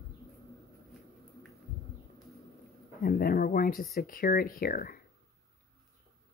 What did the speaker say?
And then we're going to secure it here.